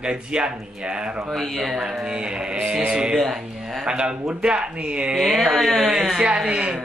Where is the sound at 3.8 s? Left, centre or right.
Right.